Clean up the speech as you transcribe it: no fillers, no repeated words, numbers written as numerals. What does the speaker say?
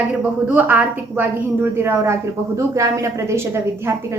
ಆಗಿರಬಹುದು, ಆರ್ಥಿಕವಾಗಿ ಹಿಂದುಳಿದಿರೋರಾಗಿರಬಹುದು, ಗ್ರಾಮೀಣ ಪ್ರದೇಶದ ವಿದ್ಯಾರ್ಥಿಗಳ.